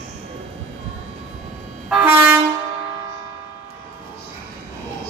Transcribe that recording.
(no speech)